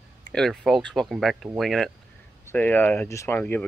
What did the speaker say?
Hey there folks, welcome back to Winging It. Say, I just wanted to give a